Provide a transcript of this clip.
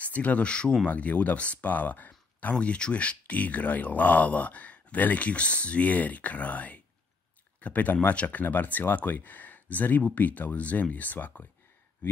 Stigla do šuma gdje udav spava, tamo gdje čuješ tigra i lava, velikih zvijeri kraj. Kapetan Mačak na barci lakoj za ribu pita u zemlji svakoj.